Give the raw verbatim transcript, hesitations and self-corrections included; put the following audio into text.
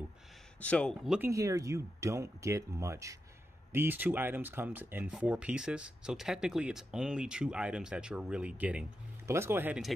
So looking here, you don't get much. These two items comes in four pieces. So technically it's only two items that you're really getting. But let's go ahead and take